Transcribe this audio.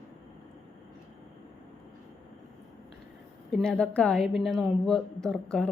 പിന്നെ അതൊക്കെ ആയി പിന്നെ നോമ്പ് തുറക്കാറ്.